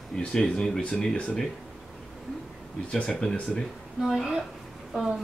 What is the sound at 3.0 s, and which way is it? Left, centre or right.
Speech, centre.